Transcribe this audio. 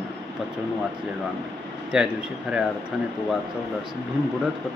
पचवून वाचलेलो आम्ही. त्या दिवशी खऱ्या अर्थाने तू वाचवलंस. भीम बुडत होता.